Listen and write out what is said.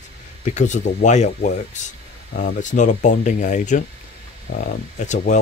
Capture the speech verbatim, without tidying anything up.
because of the way it works. Um, it's not a bonding agent. Um, it's a